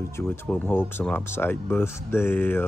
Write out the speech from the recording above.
ជួយធ្វើម្ហូបសម្រាប់ស្អែក birthday.